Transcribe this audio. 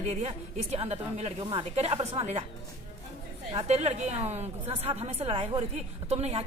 दे दिया, इसके अंदर तुम्हें मेरी लड़की को मार दिया, करे अपना सामान ले जा। तेरी लड़की के साथ हमेशा लड़ाई हो रही थी, तुमने यहाँ।